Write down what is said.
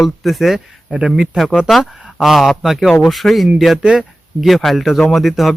বলতেছে এটা মিথ্যা কথা। আপনাকে অবশ্যই ইন্ডিয়াতে গিয়ে ফাইলটা জমা দিতে হবে।